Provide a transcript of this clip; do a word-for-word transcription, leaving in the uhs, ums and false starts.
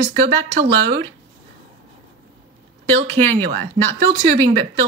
Just go back to load, fill cannula, not fill tubing, but fill.